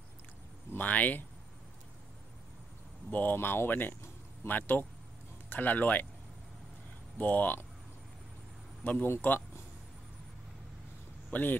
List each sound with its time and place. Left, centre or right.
0.7 s speech: left
3.1 s speech: left
3.3 s speech: left
7.2 s speech: left
8.8 s speech: left
11.3 s speech: left